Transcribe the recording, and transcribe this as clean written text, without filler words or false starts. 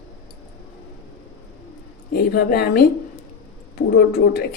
এইভাবে আমি পুরো ডোটাকে।